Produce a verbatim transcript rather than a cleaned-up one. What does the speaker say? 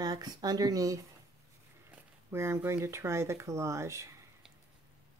Underneath where I'm going to try the collage.